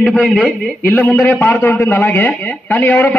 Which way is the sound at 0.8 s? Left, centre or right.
Left.